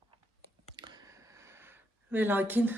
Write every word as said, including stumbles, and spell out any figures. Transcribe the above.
Ve lakin.